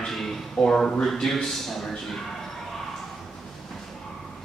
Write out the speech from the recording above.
Or reduce energy.